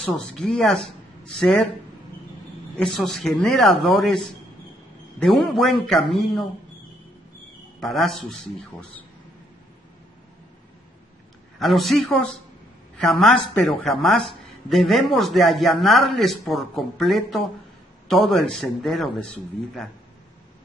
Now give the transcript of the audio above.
Esos guías, ser esos generadores de un buen camino para sus hijos. A los hijos jamás, pero jamás debemos de allanarles por completo todo el sendero de su vida.